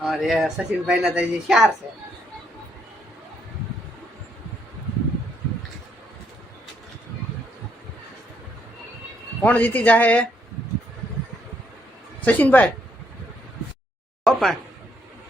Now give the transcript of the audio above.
અરે, સચિનભાઈ ના તો હજી ચાર છે. કોણ જીતી જાહે? સચિનભાઈ? પણ.